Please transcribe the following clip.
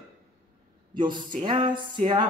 Ja, sehr, sehr.